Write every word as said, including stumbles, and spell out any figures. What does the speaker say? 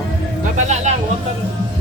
Babala lang, huwag kang.